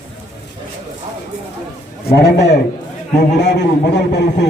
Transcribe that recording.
நடந்த இவ்விழாவில் முதல் பரிசு.